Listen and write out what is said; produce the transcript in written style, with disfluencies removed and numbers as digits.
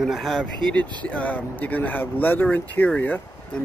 You're going to have heated, you're going to have leather interior. Let